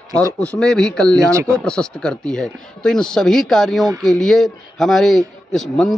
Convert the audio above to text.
और उसमें भी कल्याण को प्रशस्त करती है। तो इन सभी कार्यों के लिए हमारे इस मंदिर।